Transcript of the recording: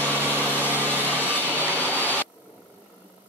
(no speech)